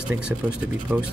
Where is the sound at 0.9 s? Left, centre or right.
Centre.